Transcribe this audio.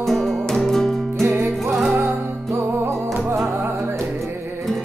Que cuánto vale.